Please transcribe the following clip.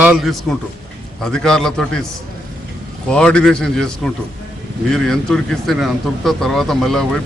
తీసుకుంటూ అధికారులతోటి కోఆర్డినేషన్ చేసుకుంటూ మీరు ఎంత ఉరికిస్తే నేను అంత ఉరుకుతా, తర్వాత మళ్ళీ పోయి.